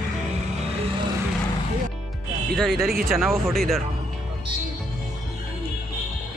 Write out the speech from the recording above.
इधर इधर ही खींचा ना वो फोटो इधर।